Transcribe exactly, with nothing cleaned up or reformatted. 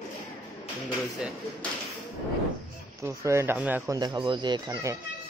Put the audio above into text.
সুন্দর হয়েছে। তো ফ্রেন্ড, আমি এখন দেখাবো যে এখানে।